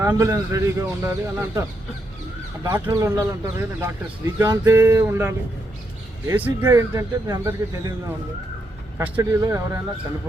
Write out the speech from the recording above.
Ambulance రెడీగా ఉండాలి అని అంటారు, డాక్టర్లు ఉండాలంటారు. కానీ డాక్టర్ శ్రీకాంతే ఉండాలి. బేసిక్గా ఏంటంటే మీ అందరికీ తెలియదే ఉంది, కస్టడీలో ఎవరైనా చనిపోతే.